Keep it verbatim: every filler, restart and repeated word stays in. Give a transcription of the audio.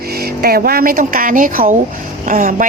แต่ว่าไม่ต้องการให้เขา ใบ